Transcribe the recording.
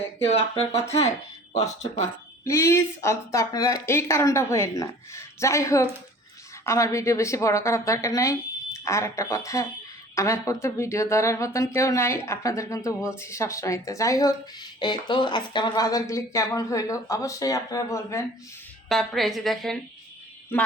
কেউ আপনার কথায় কষ্ট পায়, প্লিজ অন্তত আপনারা এই কারণটা হয়েন না। যাই হোক, আমার ভিডিও বেশি বড় করার দরকার নাই। আর একটা কথা, আমার কিন্তু ভিডিও ধরার মতন কেউ নাই, আপনাদের কিন্তু বলছি সবসময়। তো যাই হোক, এই তো আজকে আমার বাজারগুলি কেমন হইলো অবশ্যই আপনারা বলবেন। তারপরে এই যে দেখেন।